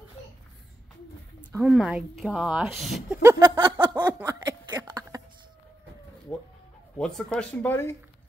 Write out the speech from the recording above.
Oh my gosh. Oh my gosh. What's the question, buddy?